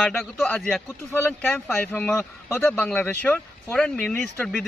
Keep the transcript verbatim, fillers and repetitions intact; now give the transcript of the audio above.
ডাকতো আজিয়া Kutupalong camp five ওদে বাংলাদেশের foreign minister.